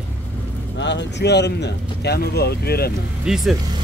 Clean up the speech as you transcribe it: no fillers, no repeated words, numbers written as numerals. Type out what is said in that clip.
Narxi 3,5dan kami bor, o'tib beraman. Deysiz.